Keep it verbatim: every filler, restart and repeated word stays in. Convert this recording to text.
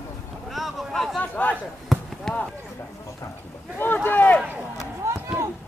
Brawo, Krecik! O tam chyba.